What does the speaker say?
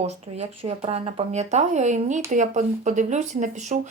Коштує, якщо я правильно пам'ятаю, і ні, то я подивлюся і напишу.